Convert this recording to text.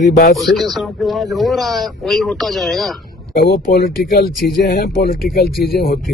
बात उसके साथ जो आज हो रहा है वही होता जाएगा। वो पॉलिटिकल चीजें हैं, पॉलिटिकल चीजें होती।